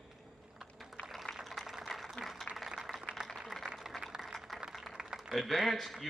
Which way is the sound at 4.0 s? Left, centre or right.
Centre.